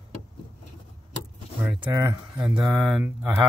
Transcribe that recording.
Right there. And then I have